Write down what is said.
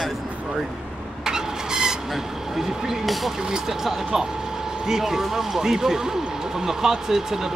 Did you feel it in your pocket when you stepped out of the car? Deep it. Deep it. From the car to the.